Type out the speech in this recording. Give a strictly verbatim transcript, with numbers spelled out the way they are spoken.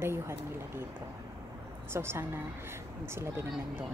Dayuhan nila dito. So sana sila din ang nandoon.